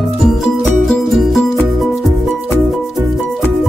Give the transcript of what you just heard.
(no speech)